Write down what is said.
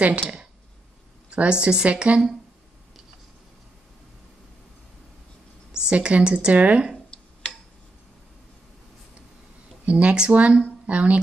Center, first to second, second to third. And next one, I only